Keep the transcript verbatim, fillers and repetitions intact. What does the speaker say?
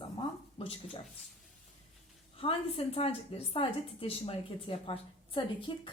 Zaman bu çıkacaktır. Hangisinin tanecikleri sadece titreşim hareketi yapar? Tabii ki.